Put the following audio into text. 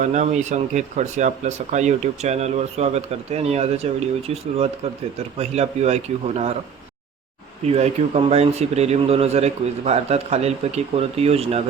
मी संकेत खडसे आपलं सखा यूट्यूब चॅनलवर स्वागत करते आणि आजच्या व्हिडिओची सुरुवात करते. तर पहिला PYQ होणार PYQ combine C prelim 2021. भारतात खालीलपैकी कोणती योजना?